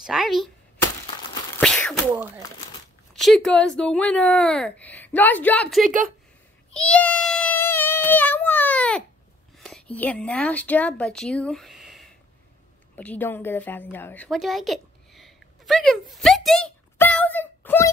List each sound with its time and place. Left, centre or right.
0.0 s speech: centre
1.6 s sneeze: centre
3.2 s speech: centre
5.9 s a woman's voice: right
6.7 s a sound: centre
9.6 s speech: centre
12.9 s a sound: centre